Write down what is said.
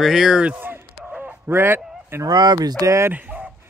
We're here with Rhett and Rob, his dad.